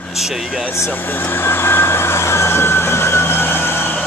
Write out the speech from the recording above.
Show you guys something.